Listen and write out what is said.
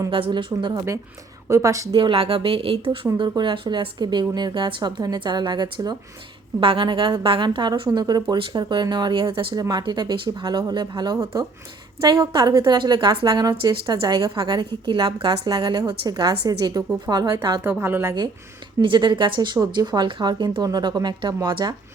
গাছগুলো সুন্দর হবে, ওই পাশ দিয়েও লাগাবে। এই তো সুন্দর করে আসলে আজকে বেগুনের গাছ সব ধরনের চারা লাগাচ্ছিল। বাগানটা আরও সুন্দর করে পরিষ্কার করে নেওয়ার ইয়ে হচ্ছে, আসলে মাটিটা বেশি ভালো হলে ভালো হতো। যাই হোক, তার ভেতরে আসলে গাছ লাগানোর চেষ্টা, জায়গা ফাঁকা রেখে কী লাভ, গাছ লাগালে হচ্ছে গাছে যেটুকু ফল হয় তাও তো ভালো লাগে। নিজেদের গাছে সবজি ফল খাওয়ার কিন্তু অন্যরকম একটা মজা।